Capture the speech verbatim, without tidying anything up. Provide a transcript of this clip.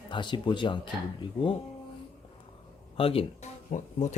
다시 보지 않게 누르고 확인. 뭐, 뭐.